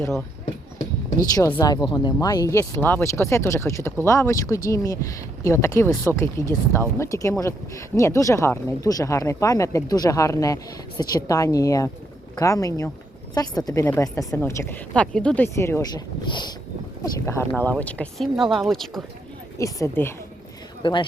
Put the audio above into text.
Нічого зайвого немає, є лавочка. Оце я теж хочу таку лавочку Дімі і отакий високий п'єдестал. Ну, тільки може. Ні, дуже гарний пам'ятник, дуже гарне сочетання каменю. Царство тобі небесне, синочок. Так, іду до Сережі. Ось яка гарна лавочка. Сів на лавочку і сиди. Ви мене.